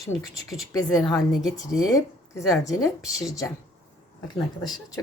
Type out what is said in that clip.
Şimdi küçük küçük bezeler haline getirip güzelce pişireceğim. Bakın arkadaşlar, çok